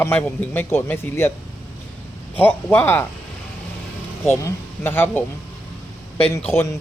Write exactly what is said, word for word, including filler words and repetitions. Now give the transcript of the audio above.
ทำไมผมถึงไม่โกรธไม่ซีเรียส เพราะว่า ผมนะครับผม เป็นคน